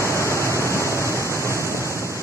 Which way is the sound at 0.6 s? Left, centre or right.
Left.